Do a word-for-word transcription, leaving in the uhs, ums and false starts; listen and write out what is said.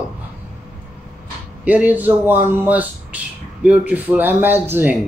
Here is the one most beautiful, amazing.